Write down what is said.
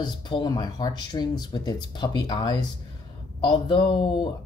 Pull on my heartstrings with its puppy eyes, although